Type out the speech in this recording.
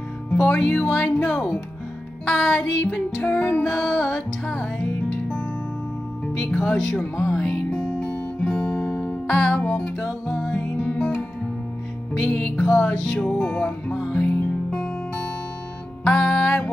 For you, I know I'd even turn the tide. Because you're mine, I walk the line. Because you're mine, I